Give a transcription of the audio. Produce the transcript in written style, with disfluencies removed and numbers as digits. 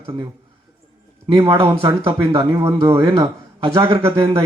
ನೀವು ಮಾಡೋ ಒಂದು ಸಣ್ಣ ತಪ್ಪಿಂದ, ನೀವೊಂದು ಏನು ಅಜಾಗರೂಕತೆಯಿಂದ.